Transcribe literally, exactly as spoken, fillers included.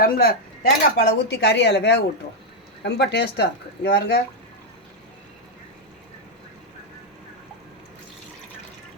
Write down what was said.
Tumbler தேங்காய் பாலை ஊற்றி கறி அதில் வேக விட்டுரும். ரொம்ப டேஸ்ட்டாக இருக்குது. இங்கே பாருங்க.